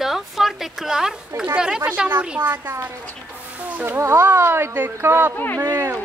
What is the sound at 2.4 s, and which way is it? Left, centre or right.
Speech, right.